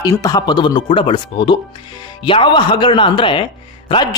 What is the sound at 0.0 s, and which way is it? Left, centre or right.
A man's voice, centre.